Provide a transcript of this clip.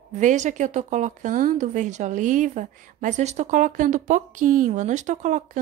Veja que eu tô colocando o verde oliva, mas eu estou colocando pouquinho, eu não estou colocando.